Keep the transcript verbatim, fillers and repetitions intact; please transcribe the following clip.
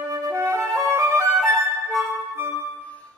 (no speech)